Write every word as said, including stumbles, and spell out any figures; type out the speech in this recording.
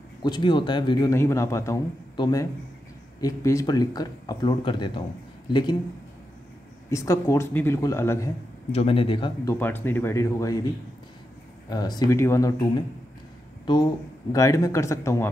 कुछ भी होता है, वीडियो नहीं बना पाता हूँ तो मैं एक पेज पर लिखकर अपलोड कर देता हूँ। लेकिन इसका कोर्स भी बिल्कुल अलग है, जो मैंने देखा दो पार्ट्स में डिवाइडेड होगा ये भी, C B T one और टू में। तो गाइड मैं कर सकता हूँ।